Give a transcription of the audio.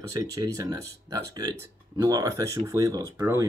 cherries in this. That's good. No artificial flavours. Brilliant.